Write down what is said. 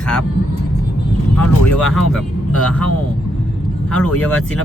ครับ เฮารู้อยู่ว่าเฮาแบบ เฮารู้อยู่ว่าศิล